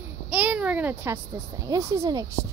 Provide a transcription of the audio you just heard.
And we're going to test this thing. This is an extreme.